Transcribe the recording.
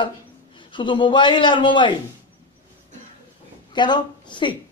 শুধু মোবাইল আর মোবাইল কেন? সিক।